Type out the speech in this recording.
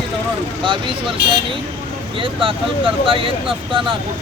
धरून 22 वर्षांनी केस दाखल करता येत नसताना.